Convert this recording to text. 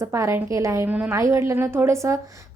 पारायण केलं आहे म्हणून आईवडिलांना थोडंसं.